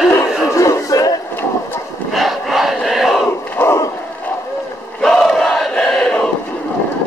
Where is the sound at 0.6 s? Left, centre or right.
Left.